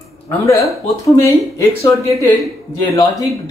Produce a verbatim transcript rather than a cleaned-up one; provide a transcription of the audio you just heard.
আমরা প্রথমেই এক্সঅর গেটের যে লজিক।